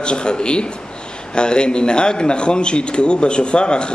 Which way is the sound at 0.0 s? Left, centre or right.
Left.